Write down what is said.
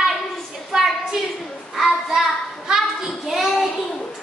This is part 2 of the hockey game.